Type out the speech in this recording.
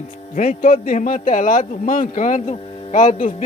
Vem todo desmantelado, mancando, por causa dos